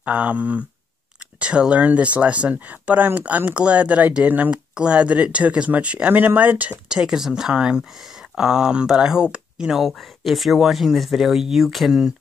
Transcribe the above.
to learn this lesson, but I'm glad that I did, and I'm glad that it took as much. I mean, it might have taken some time, but I hope, you know, if you're watching this video, you can